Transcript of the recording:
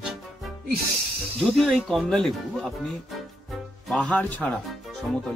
ইস, যদিও এই কমলা লেবু আপনি পাহাড় ছাড়া সমতলে।